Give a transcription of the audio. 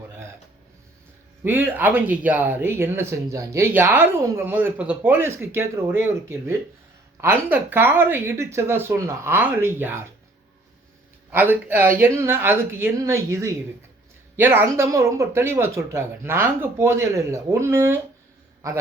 வீடு அவங்க யார், என்ன செஞ்சாங்க, யார் உங்கள் முதல்ல இப்போ இந்த போலீஸ்க்கு கேட்குற ஒரே ஒரு கேள்வி, அந்த காரை இடித்ததாக சொன்ன ஆள் யார், அதுக்கு என்ன இது இருக்குது? ஏன்னா அந்த அம்மா ரொம்ப தெளிவாக சொல்லிட்டாங்க, நாங்கள் போதையில் இல்லை. ஒன்று அந்த